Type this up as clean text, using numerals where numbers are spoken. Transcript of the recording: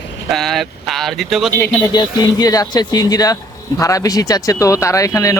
আর দ্বিতীয় কথা, এখানে যে সিএনজি যাচ্ছে, সিএনজিরা ভাড়া বেশি চাচ্ছে, তো তারা এখানে।